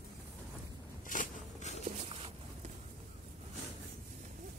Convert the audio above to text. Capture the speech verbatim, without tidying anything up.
(no speech)